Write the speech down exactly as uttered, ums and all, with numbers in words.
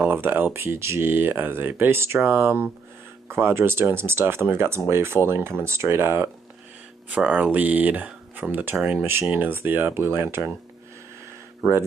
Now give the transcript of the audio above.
Of the L P G as a bass drum. Quadra's doing some stuff. Then we've got some wave folding coming straight out for our lead from the Turing machine is the uh, Blue Lantern. Red.